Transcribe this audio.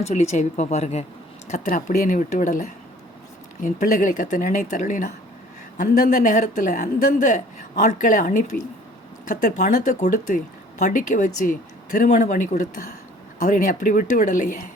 சொல்லி ஜெபிப்போம் பாருங்க. கர்த்தர் அப்படியே என்னை விட்டு விடலை. என் பிள்ளைகளை கர்த்தர் நினைத்தருளினா அந்தந்த நேரத்தில் அந்தந்த ஆட்களை அனுப்பி கர்த்தர் பணத்தை கொடுத்து படிக்க வச்சு திருமணம் பண்ணி கொடுத்தா. அவர் என்னை அப்படி விட்டு விடலையே.